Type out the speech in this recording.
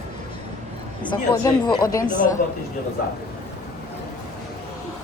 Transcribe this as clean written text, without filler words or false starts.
Заходимо в один з 2 тижні назад.